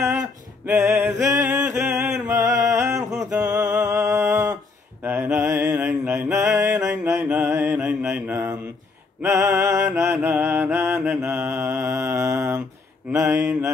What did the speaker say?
לזכר מלכותו. Na na na na na na na na na na na na na na na na.